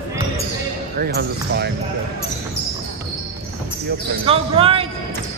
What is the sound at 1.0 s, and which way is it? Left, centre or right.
Speech, right.